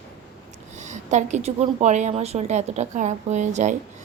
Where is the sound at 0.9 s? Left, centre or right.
Right.